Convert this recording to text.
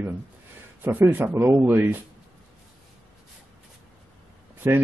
So I finished up with all these, sanding.